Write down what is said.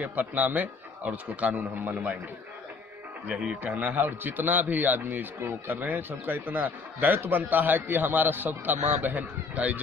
पटना में और उसको कानून हम मनवाएंगे, यही कहना है। और जितना भी आदमी इसको कर रहे हैं, सबका इतना दायित्व बनता है कि हमारा सबका माँ बहन का।